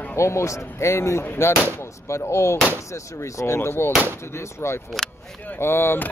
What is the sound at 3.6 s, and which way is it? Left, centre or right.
Speech, left.